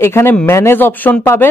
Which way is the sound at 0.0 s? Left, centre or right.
Left.